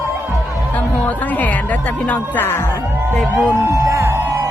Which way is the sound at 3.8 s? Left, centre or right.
Right.